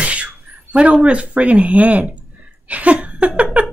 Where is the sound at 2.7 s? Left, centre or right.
Right.